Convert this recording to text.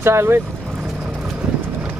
Tailwind.